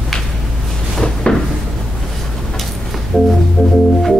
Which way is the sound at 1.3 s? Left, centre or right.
Left.